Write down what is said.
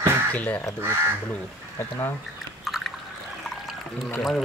Pink ಇಲ್ಲ, ಅದು blue ಆಯ್ತನಾ? ನಮಗೆ.